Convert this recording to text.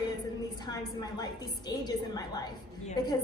And these times in my life, these stages in my life, because